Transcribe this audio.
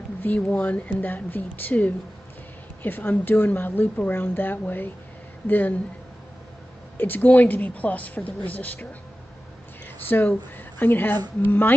V1 and that V2, if I'm doing my loop around that way, then it's going to be plus for the resistor. So I'm going to have